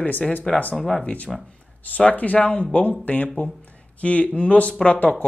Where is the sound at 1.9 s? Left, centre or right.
Left.